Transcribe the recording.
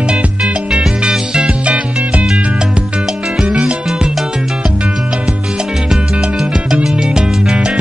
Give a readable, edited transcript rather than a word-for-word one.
(no speech)